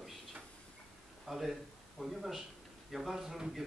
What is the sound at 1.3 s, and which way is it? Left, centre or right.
Speech, centre.